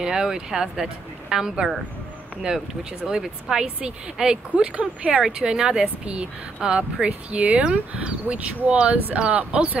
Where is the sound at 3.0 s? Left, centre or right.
Centre.